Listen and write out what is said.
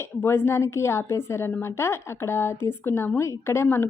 భోజనానికి ఆపేశారనమాట. అక్కడ తీసుకున్నాము. ఇక్కడే మనకు.